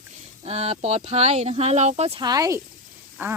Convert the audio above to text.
ปลอดภัยนะคะ เราก็ใช้